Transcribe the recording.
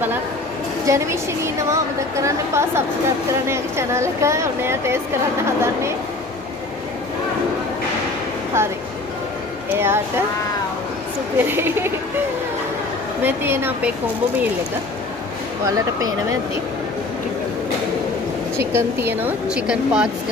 බලන්න. ජනවිෂිනි ඉන්නවා, අමතක කරන්න එපා සබ්ස්ක්‍රයිබ් කරන්න එයාගේ channel එක. ඔන්න එයා ටේස්ට් කරන්න හදන්නේ. හරි. එයාට සුපිරි. මේ තියෙන අපේ කොම්බෝ මීල් එක. ඔයාලට පේනවා ඇති. චිකන් තියෙනවා, චිකන් පාර්ට්ස්.